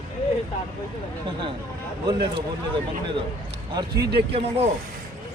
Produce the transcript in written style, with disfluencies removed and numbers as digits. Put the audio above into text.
बोलने दो, बोलने दो, मांगने दो। हर चीज देख के मांगो।